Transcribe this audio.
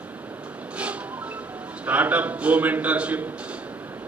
Startup co-mentorship.